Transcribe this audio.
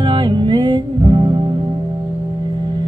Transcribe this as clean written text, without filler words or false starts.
I am in.